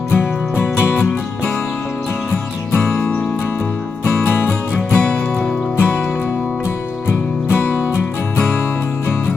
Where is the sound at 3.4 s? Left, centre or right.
Left.